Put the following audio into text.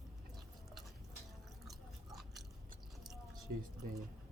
Tuesday.